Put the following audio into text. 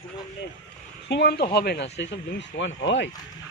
সমান তো হবে না, সেই সব জমি সমান হয়।